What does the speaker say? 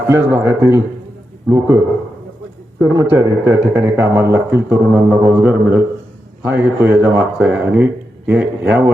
आपल्याच भागातील लोक, कर्मचारी त्या ठिकाणी कामाला लागतील, तरुणांना रोजगार मिळेल, हा हेतू याच्या मागचा आहे. आणि ह्या.